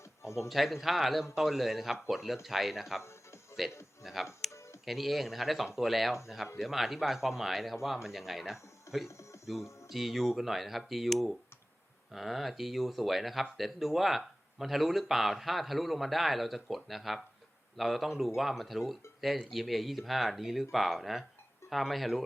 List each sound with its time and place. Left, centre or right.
0.0 s a sound: left
0.3 s speech: centre
3.0 s music: left
4.0 s speech: centre
4.5 s music: left
4.9 s speech: centre
9.0 s music: left
9.6 s a sound: left
9.9 s speech: centre